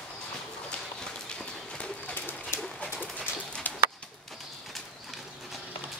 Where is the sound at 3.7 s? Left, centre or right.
Left.